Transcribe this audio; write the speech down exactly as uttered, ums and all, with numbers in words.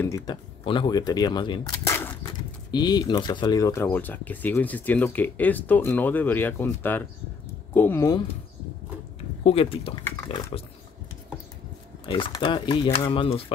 Tiendita, una juguetería más bien. Y nos ha salido otra bolsa, que sigo insistiendo que esto no debería contar como juguetito. Pero pues ahí está. Y ya nada más nos falta.